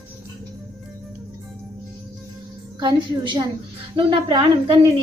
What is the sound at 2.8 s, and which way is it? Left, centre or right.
A woman's voice, centre.